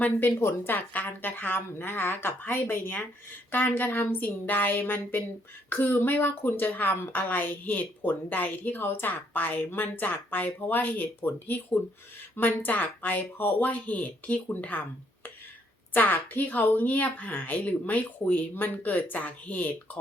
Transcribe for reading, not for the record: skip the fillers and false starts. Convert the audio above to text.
มันเป็นผลจากการกระทำนะคะ กับไพ่ใบนี้การกระทำสิ่งใดมันเป็นคือไม่ว่าคุณจะทำอะไรเหตุผลใดที่เขาจากไป มันจากไปเพราะว่าเหตุผลที่คุณ มันจากไปเพราะว่าเหตุที่คุณทำ จากที่เขาเงียบหายหรือไม่คุย มันเกิดจากเหตุของ